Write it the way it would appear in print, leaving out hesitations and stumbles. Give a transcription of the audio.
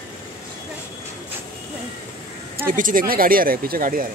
ये पीछे देखना, गाड़ी आ रहा है, पीछे गाड़ी आ रहा है।